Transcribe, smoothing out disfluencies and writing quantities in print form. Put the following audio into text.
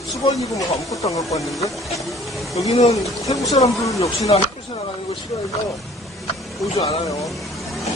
수건이고 뭐 아무것도 안 갖고 왔는데 여기는 태국 사람들 역시나 햇빛에 나가는 거 싫어해서 오지 않아요.